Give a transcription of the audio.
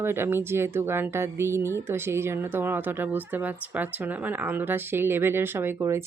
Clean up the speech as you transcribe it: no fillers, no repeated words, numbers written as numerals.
আমি যেহেতু গানটা দিইনি, তো সেই জন্য তোমরা অতটা বুঝতে পারছো না, মানে আনন্দটা সেই লেভেলের সবাই করেছে।